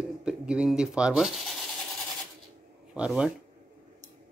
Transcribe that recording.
Giving the forward.